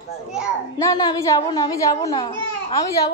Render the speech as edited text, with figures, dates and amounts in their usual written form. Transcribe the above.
না না, আমি যাবো না, আমি যাবো না, আমি যাবো।